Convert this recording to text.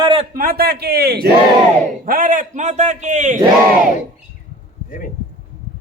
Bharat మాతా key Bharat మాతా key. ఏమి?